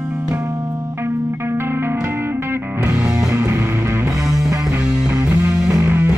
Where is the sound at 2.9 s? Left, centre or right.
Centre.